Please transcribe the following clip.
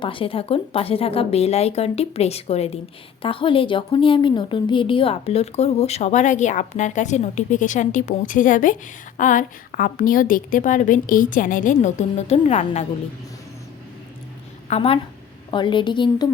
পাশে থাকুন, পাশে থাকা বেল আইকনটি প্রেস করে দিন, তাহলে যখনই আমি নতুন ভিডিও আপলোড করব সবার আগে আপনার কাছে নোটিফিকেশানটি পৌঁছে যাবে আর আপনিও দেখতে পারবেন এই চ্যানেলের নতুন নতুন রান্নাগুলি। আমার অলরেডি কিন্তু।